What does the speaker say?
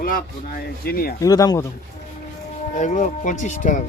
এগুলোর দাম কত? এগুলো 25 টাকা।